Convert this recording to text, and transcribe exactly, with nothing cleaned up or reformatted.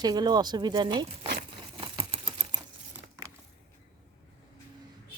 গেলেও অসুবিধা নেই।